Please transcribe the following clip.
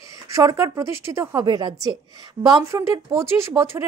সরকার প্রতিষ্ঠিত হবে রাজ্যে। বামফ্রন্টের 25 বছরের।